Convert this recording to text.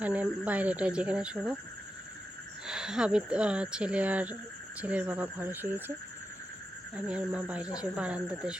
এখানে বাইরেটা যেখানে শোবো, আমি ছেলে আর ছেলের বাবা ঘরে শুয়েছে, আমি আর মা বাইরে শুয়ে বারান্দাতে।